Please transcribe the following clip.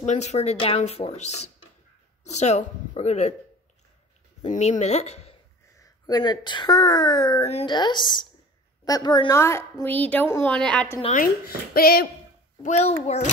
One's for the downforce. So we're gonna, give me a minute. We're gonna turn this, but we don't want it at the 9, but it will work.